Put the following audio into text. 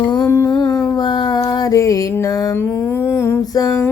સોમવારે નમું.